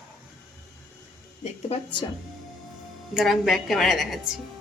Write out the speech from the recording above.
দেখতে পাচ্ছ? দাঁড়া, আমি ব্যাক ক্যামেরায় দেখাচ্ছি।